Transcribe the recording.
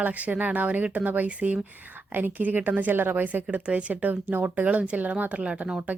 കളക്ഷനാണ്. അവന് കിട്ടുന്ന പൈസയും എനിക്ക് കിട്ടുന്ന ചില്ലറ പൈസയൊക്കെ എടുത്ത് വെച്ചിട്ടും നോട്ടുകളും, ചില്ലറ മാത്രമല്ല കേട്ടോ, നോട്ടൊക്കെ.